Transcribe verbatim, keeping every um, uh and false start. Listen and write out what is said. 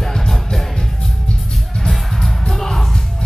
Come on!